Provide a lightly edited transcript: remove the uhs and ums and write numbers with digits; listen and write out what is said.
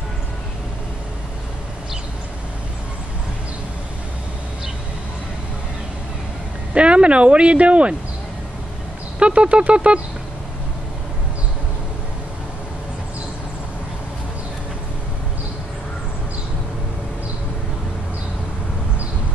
Domino, what are you doing? Up, up, up, up, up.